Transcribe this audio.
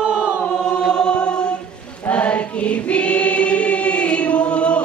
Aqui vivo.